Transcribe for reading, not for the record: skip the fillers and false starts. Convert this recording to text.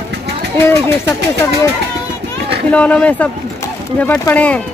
ये देखिए सबके सब ये खिलौनों में सब झपट पड़े हैं।